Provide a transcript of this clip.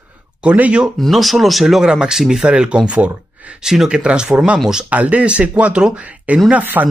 Con ello no solo se logra maximizar el confort, sino que transformamos al DS4 en una